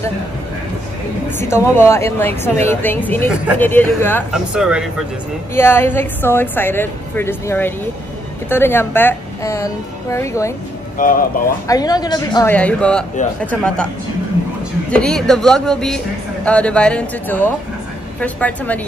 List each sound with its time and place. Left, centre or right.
1.4 s speech: centre
11.0 s speech: left
11.6 s speech: centre
14.9 s speech: centre